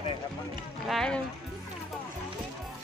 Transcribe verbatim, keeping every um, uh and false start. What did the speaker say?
หลายหนึ่ง